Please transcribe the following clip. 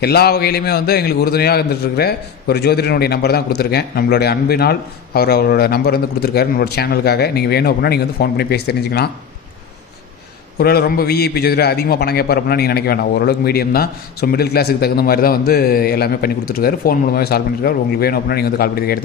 எல்லா வகையிலுமே வந்து எங்களுக்கு உறுதுணையாக இருந்துட்டு இருக்கிற ஒரு ஜோதிடனுடைய நம்பர் தான் கொடுத்துருக்கேன். நம்மளுடைய அன்பினால் அவர் அவரோட நம்பர் வந்து கொடுத்துருக்காரு நம்மளோட சேனலுக்காக. நீங்கள் வேணும் அப்படின்னா நீங்கள் வந்து ஃபோன் பண்ணி பேசி தெரிஞ்சுக்கலாம். ஒருவேளை ரொம்ப விஐபி ஜோதிடர் அதிகமாக பணம் கேட்பார் அப்படின்னா நீங்கள் நினைக்க வேண்டாம். ஓரளவுக்கு மீடியம் தான். ஸோ மிடில் கிளாஸுக்கு தகுந்த மாதிரி தான் வந்து எல்லாமே பண்ணி கொடுத்துருக்காரு. ஃபோன் மூலமாகவே சால்வ் பண்ணிருக்காரு. உங்களுக்கு வேணும் அப்படின்னா நீங்கள் வந்து கால் பண்ணி கேட்டு.